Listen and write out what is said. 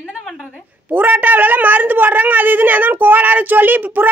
என்ன பண்றது? புரோட்டாவில மருந்து போடுறாங்க, அது இதுன்னு ஏதோ கோளாறு சொல்லி.